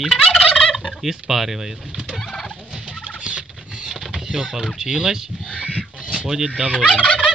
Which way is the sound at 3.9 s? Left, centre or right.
Centre.